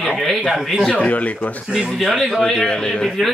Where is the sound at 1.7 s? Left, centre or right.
Centre.